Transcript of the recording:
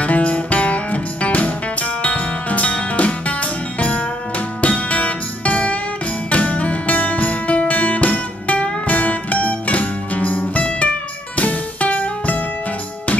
(no speech)